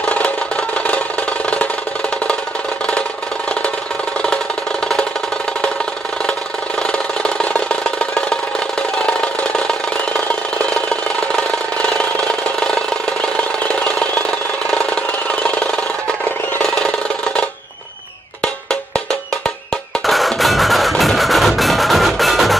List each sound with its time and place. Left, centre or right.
0.1 s music: left
6.8 s a sound: centre
18.4 s cowbell: centre
20.1 s music: centre